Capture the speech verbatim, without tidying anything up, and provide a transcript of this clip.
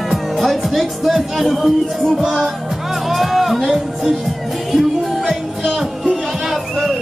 Als nächstes eine Fußgruppe, die nennt sich die Ruhbänkler Kichererbse.